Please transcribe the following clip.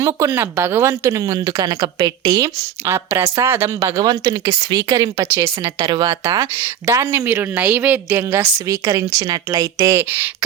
నమ్ముకున్న భగవంతుని ముందు కనుక పెట్టి ఆ ప్రసాదం భగవంతునికి స్వీకరింపచేసిన తరువాత దాన్ని మీరు నైవేద్యంగా స్వీకరించినట్లయితే.